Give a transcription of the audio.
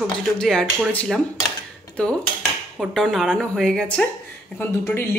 সবজি টবজি অ্যাড করেছিলাম, তো ওটাও নাড়ানো হয়ে গেছে। এখন দুটোরই।